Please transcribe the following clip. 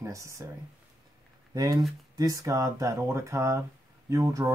Necessary. Then discard that order card. You'll draw.